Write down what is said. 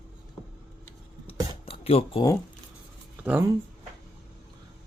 딱 끼웠고, 그 다음.